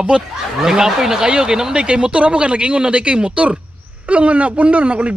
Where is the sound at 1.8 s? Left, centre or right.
Right.